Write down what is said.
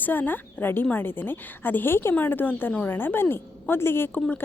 Ready ಮಾಡಿದ್ದೇನೆ. ಅದು ಹೇಗೆ ಮಾಡೋದು ಅಂತ ನೋಡೋಣ ಬನ್ನಿ. ಮೊದಲಿಗೆ ಕುಂಬಳಕಾಯಿ.